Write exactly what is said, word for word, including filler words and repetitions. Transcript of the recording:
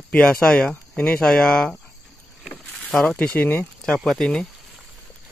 Biasa ya. Ini saya taruh di sini, saya buat ini.